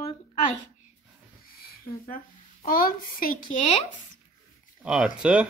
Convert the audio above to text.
Ay. Şurada. 18 Artı.